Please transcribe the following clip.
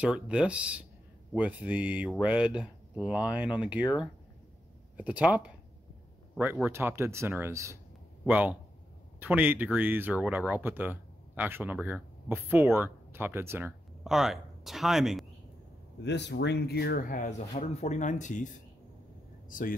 Insert this with the red line on the gear at the top, right where top dead center is. Well, 28 degrees or whatever. I'll put the actual number here before top dead center. All right, timing. This ring gear has 149 teeth. So you